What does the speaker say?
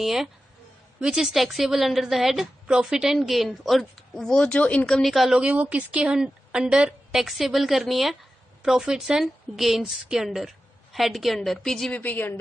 है, which is taxable under the head profit and gain. और वो जो इनकम निकालोगे वो किसके अंडर टैक्सेबल करनी है? Profits and gains के अंडर, हेड के अंडर, पीजीबीपी के अंडर।